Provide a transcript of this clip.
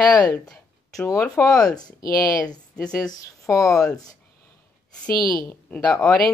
Health. True or false? Yes, this is false. C. The orange.